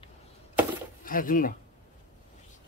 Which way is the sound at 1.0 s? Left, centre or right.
Left.